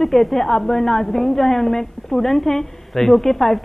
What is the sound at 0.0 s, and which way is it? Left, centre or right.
A woman's voice, centre.